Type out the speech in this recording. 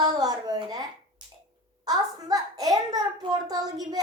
Var böyle. Aslında Ender portalı gibi.